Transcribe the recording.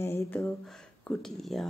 ये तो कुटिया।